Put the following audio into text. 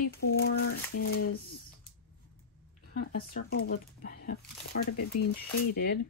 4 is kind of a circle with part of it being shaded.